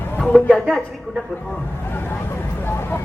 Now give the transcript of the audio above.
ถ้ามึงอยากได้ชีวิตกูนักแล้วก็